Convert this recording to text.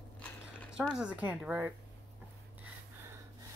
Starburst is a candy, right?